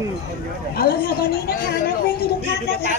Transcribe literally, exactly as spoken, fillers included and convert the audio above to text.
เอาละค่ะตอนนี้นะคะนักวิ่งทุกๆท่านนะคะ